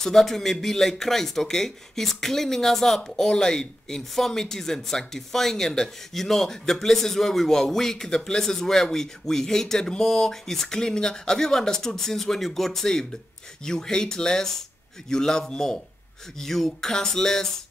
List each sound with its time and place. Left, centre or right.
0.0 s speech: centre